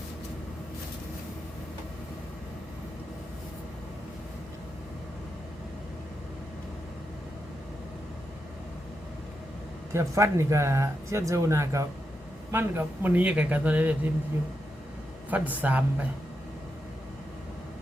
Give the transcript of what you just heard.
เทียบฟันนี่ก็เซียนเซวนากับ มันกับมันนี้ไกลกันตอนนี้ที่อยู่ ฟันสามไป